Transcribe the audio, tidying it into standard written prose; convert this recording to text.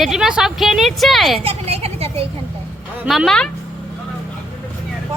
জেঠিমা সব খেয়ে নিচ্ছে। মাম্মা।